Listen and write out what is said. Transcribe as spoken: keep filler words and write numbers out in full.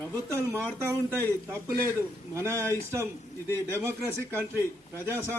ప్రభుత్వాలు మారుతూ ఉంటాయి, తప్పులేదు, మన ఇష్టం. ఇది డెమోక్రసీ కంట్రీ, ప్రజాస్వామ్య.